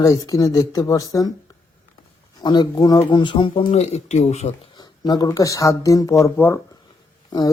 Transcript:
স্ক্রিনে দেখতে পাচ্ছেন অনেক গুণাগুণ সম্পন্ন একটি ঔষধ। গরুকে 7 দিন পর পর।